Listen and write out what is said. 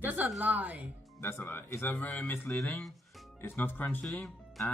That's a lie. That's a lie. It's a very misleading. It's not crunchy.